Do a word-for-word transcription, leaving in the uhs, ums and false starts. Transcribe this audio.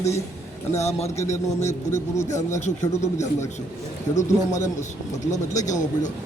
અને આ માર્કેટ યાર્ડનું અમે પૂરેપૂરું ધ્યાન રાખશું, ખેડૂતોનું ધ્યાન રાખશું. ખેડૂતોનો અમારે મતલબ એટલે કહેવો પડ્યો.